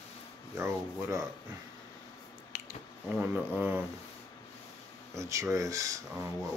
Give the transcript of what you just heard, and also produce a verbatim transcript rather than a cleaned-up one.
Yo, what up? I want to um address um what